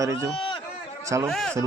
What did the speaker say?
રહેજો. ચાલો શરૂ.